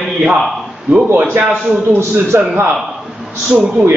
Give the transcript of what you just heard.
异号。如果加速度是正号，速度也。